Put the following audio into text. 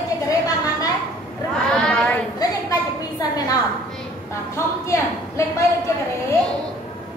ជាការ៉េបានបានដែរឬតែយើងដាច់ជា2សិនមែនអត់?បាទធំជាងលេខ3លើកជាការ៉េ។